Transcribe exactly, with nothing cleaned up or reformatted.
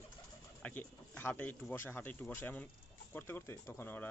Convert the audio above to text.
আর কি হাটে একটু বসে, হাটে একটু বসে, এমন করতে করতে তখন ওরা।